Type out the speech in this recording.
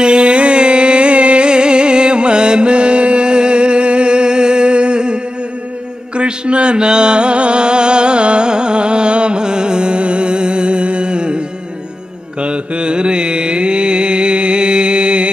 मन कृष्ण नाम कह रे।